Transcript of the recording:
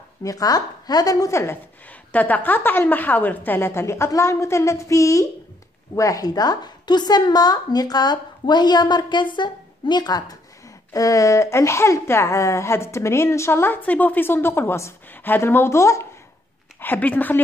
نقاط هذا المثلث. تتقاطع المحاور الثلاثة لأضلاع المثلث في واحدة تسمى نقاط وهي مركز نقاط. الحل تاع هذا التمرين إن شاء الله تصيبوه في صندوق الوصف. هذا الموضوع حبيت نخليه.